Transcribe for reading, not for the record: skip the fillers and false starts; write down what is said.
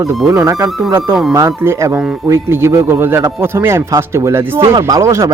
বললো না, কারণ তোমরা তো মান্থলি এবং উইকলি গিভওয়ে করবো, যেটা প্রথমেই আমি ফার্স্টে বলে দিচ্ছি। আমার ভালোবাসা।